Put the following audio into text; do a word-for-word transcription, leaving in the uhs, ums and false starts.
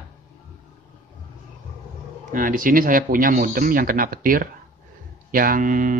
Nah, di sini saya punya modem yang kena petir, yang